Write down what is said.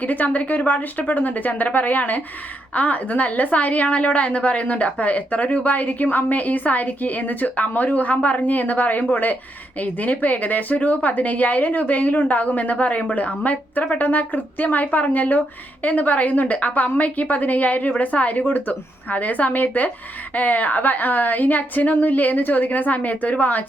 ചന്ദ്രയ്ക്ക് ഒരുപാട് ഇഷ്ടപ്പെടുന്നുണ്ട്. ചന്ദ്ര പറയാണ്, ആ ഇത് നല്ല സാരിയാണല്ലോടാ എന്ന് പറയുന്നുണ്ട്. അപ്പൊ എത്ര രൂപ ആയിരിക്കും അമ്മ ഈ സാരിക്ക് എന്ന് അമ്മ ഒരു ഊഹം പറഞ്ഞ് എന്ന് പറയുമ്പോൾ ഇതിനിപ്പോ ഏകദേശം ഒരു 15,000 രൂപയെങ്കിലും ഉണ്ടാകുമെന്ന് പറയുമ്പോൾ അമ്മ എത്ര പെട്ടെന്ന് കൃത്യമായി പറഞ്ഞല്ലോ എന്ന് പറയുന്നുണ്ട്. അപ്പൊ അമ്മയ്ക്ക് 15,000 രൂപയുടെ സാരി കൊടുത്തു. അതേ സമയത്ത് ഇനി അച്ഛനൊന്നുമില്ലേ എന്ന് ചോദിക്കുന്ന സമയത്ത് ഒരു വാച്ച്